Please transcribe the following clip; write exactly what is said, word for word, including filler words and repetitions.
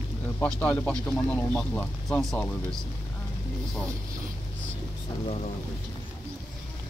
Başda Ali Baş Komandan olmaqla can sağlığı versin. Sağ olun. Allah razı olsun.